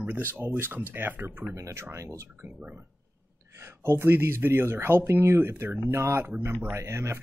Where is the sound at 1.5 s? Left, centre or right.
Right.